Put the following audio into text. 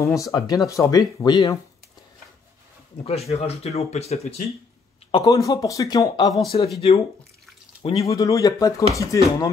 Commence à bien absorber, vous voyez, hein. Donc là, je vais rajouter l'eau petit à petit. Encore une fois, pour ceux qui ont avancé la vidéo, au niveau de l'eau, il n'y a pas de quantité. On en